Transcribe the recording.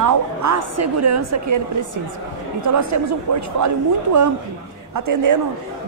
A segurança que ele precisa. Então nós temos um portfólio muito amplo, atendendo